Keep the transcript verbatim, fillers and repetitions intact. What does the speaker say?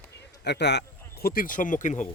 একটা ক্ষতির সম্মুখীন হব।